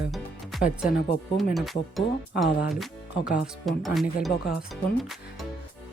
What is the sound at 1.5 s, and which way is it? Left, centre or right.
Speech, centre.